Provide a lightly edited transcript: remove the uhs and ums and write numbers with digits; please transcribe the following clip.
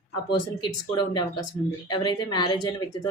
ఆ person kids కూడా ఉండే అవకాశం ఉంది. ఎవరైతే మ్యారేజ్ అయిన వ్యక్తితో.